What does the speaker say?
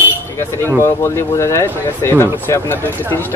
ঠিক আছে, রিং বড় বললেই বোঝা যায়, ঠিক আছে। এটা হচ্ছে আপনার 230।